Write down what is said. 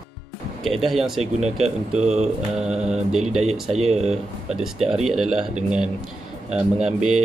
Kaedah yang saya gunakan untuk daily diet saya pada setiap hari adalah dengan mengambil